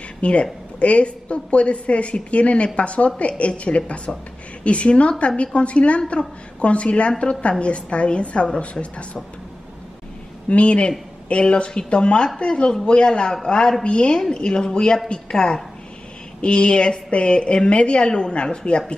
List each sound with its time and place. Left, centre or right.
0.2 s a woman's voice: left
10.5 s a woman's voice: left
16.3 s a woman's voice: left
18.0 s a woman's voice: left